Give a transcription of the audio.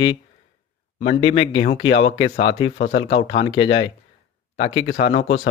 मंडी में गेहूं की आवक के साथ ही फसल का उठान किया जाए ताकि किसानों को।